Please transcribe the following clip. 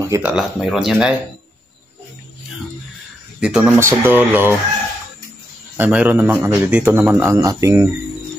Makita lahat, mayroon yan eh. Dito naman sa dulo ay mayroon namang ano, dito naman ang ating.